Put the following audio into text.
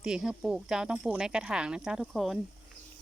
ตี้หื้อปลูกเจ้า ต้องปลูกในกระถางนะเจ้าทุกคน